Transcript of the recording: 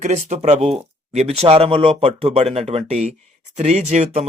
క్రీస్తు ప్రభు వ్యభిచారములో పట్టుబడినటువంటి స్త్రీ జీవితం.